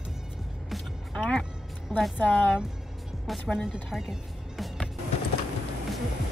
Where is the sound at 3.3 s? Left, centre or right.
Centre.